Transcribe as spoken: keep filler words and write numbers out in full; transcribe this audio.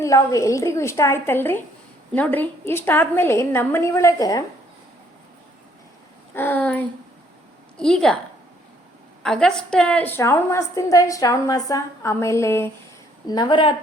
Log ಎಲ್ರಿಗೂ ಇಷ್ಟ ಆಯ್ತಲ್ರಿ? ನೋಡ್ರಿ, ಇಷ್ಟ ಆದಮೇಲೆ ನಮ್ಮ ಮನೆಯೊಳಗೆ ಈಗ ಆಗಸ್ಟ್ ಶ್ರಾವಣ ಮಾಸದಿಂದ ಶ್ರಾವಣ ಮಾಸ, ಆಮೇಲೆ ನವರಾತ್ರಿ.